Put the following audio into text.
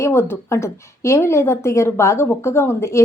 ఏం వద్దు అంటుంది. ఏమీ లేదు అత్తయ్య గారు, బాగా ఒక్కగా ఉంది.